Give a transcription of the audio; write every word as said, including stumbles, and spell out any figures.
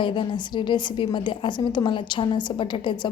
धनश्री रेसिपीमध्ये आज मी तुम्हाला छान असं बटाट्याचं.